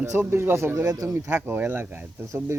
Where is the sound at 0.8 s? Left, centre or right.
Right.